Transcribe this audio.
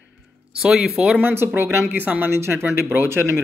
so ఈ 4 months ప్రోగ్రామ్కి సంబంధించినటువంటి బ్రౌచర్ని మీరు